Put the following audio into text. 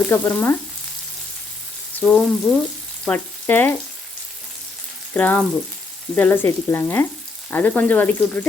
அதுக்கப்புறமா சோம்பு, பட்டை, கிராம்பு இதெல்லாம் சேர்த்திக்கலாங்க. அதை கொஞ்சம் வதக்கி விட்டுட்டு.